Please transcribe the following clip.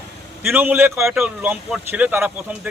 তৃণমূলে কয়েকটা লম্পট ছেলে, তারা প্রথম থেকে।